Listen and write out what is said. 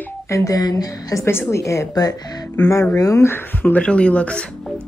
And then that's basically it. But my room literally looks